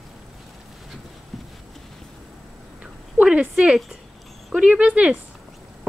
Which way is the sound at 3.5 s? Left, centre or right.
Centre.